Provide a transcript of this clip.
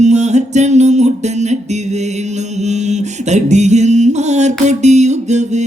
മാറ്റണം ഉടനടി വേണം, തടിയന്മാർ പൊടിയുക.